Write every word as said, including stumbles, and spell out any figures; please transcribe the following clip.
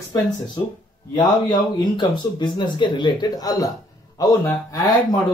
Expenses, ಯಾವ ಯಾವ incomes ಬಿಸ್ನೆಸ್ಗೆ related ಅಲ್ಲ, ಅವನ್ನ ಆಡ್ ಮಾಡೋ.